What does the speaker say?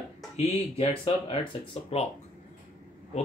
He gets up at 6 o'clock.